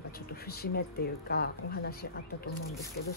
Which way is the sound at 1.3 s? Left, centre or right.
Left.